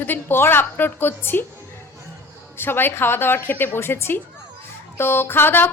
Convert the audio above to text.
কিছুদিন পর আপলোড করছি। সবাই খাওয়া দাওয়ার খেতে বসেছি। তো খাওয়া দাওয়া।